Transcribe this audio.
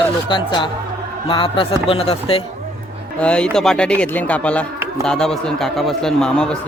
लोकांचा महाप्रसाद बनत असते. इथं बटाटे घेतले न कापाला, दादा बसले, काका बसले, मामा बसले.